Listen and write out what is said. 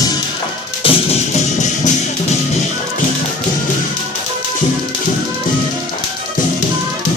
(no speech)